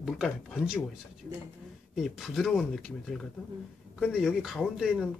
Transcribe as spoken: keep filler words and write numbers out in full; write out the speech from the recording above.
물감이 번지고 있어 지금. 네. 이 부드러운 느낌이 들거든. 음. 근데 여기 가운데 있는